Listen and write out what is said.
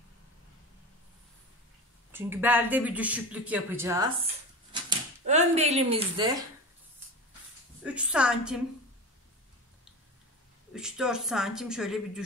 Çünkü belde bir düşüklük yapacağız. Ön belimizde 3 santim, 3-4 santim şöyle bir